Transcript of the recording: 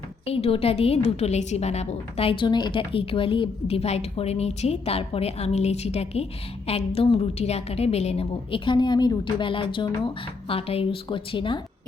এই ডোটা দিয়ে দুটো লেচি বানাবো, তাই জন্য এটা ইকুয়ালি ডিভাইড করে নিয়েছি। তারপরে আমি লেচিটাকে একদম রুটির আকারে বেলে নেব। এখানে আমি রুটি বেলার জন্য আটা ইউজ করছি না।